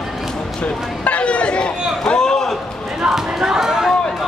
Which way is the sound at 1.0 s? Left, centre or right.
Left.